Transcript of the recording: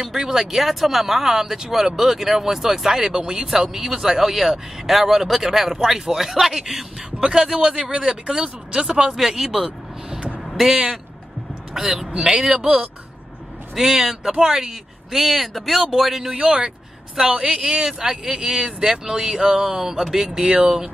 Bre was like, yeah, I told my mom that you wrote a book and everyone's so excited. But when you told me, he was like, oh yeah, and I wrote a book and I'm having a party for it. Like, because it wasn't really, because it was just supposed to be an ebook. Then made it a book. Then the party, then the billboard in New York. So it is definitely a big deal.